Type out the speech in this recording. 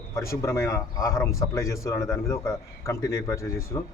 పరిశుభ్రమైన ఆహారం సప్లై చేస్తున్నారు అనే దాని మీద ఒక కమిటీని ఏర్పాటు చేస్తున్నాం.